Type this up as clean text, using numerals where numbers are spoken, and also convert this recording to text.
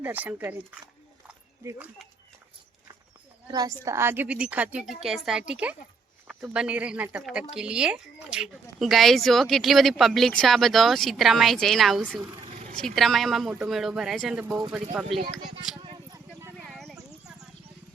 दर्शन करें। देखो, रास्ता आगे भी दिखाती हूँ कि कैसा है, ठीक है? तो बने रहना तब तक के लिए। ગાઈસ, જો કેટલી બધી પબ્લિક છે. આ બધો સીતરામાએ જઈને આવું છું. સીતરામાઈમાં મોટો મેળો ભરાય છે ને, તો બહુ બધી પબ્લિક.